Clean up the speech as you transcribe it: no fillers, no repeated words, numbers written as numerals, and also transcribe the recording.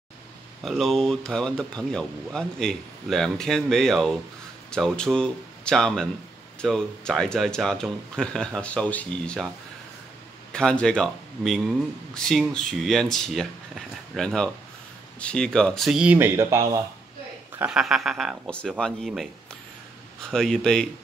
Hello，台湾的朋友午安。哎，2天没有走出家门，就宅在家中，休息一下。看这个明星许愿池啊，然后是一个是医美的包吗？对。哈哈哈哈哈，我喜欢医美。喝一杯。